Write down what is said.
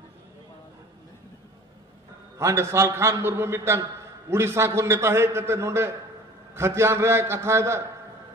ᱦᱟᱸᱰᱮ ᱥᱟᱞᱠᱷᱟᱱ ᱢᱩᱨᱢᱩ ᱢᱤᱫᱴᱟᱝ ᱩᱲᱤᱥᱥᱟ ᱠᱷᱚᱱ ᱱᱮᱛᱟ ᱦᱮᱡ ᱠᱟᱛᱮ ᱱᱚᱰᱮ ᱠᱷᱟᱛᱤᱭᱟᱱ ᱨᱮᱭᱟᱜ ᱠᱟᱛᱷᱟᱭᱮᱫᱟ᱾